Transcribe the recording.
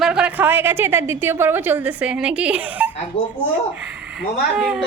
একবার করে খাওয়াই গেছে, তার দ্বিতীয় পর্ব চলতেছে নাকি? আর গপু মামা ডিমটা।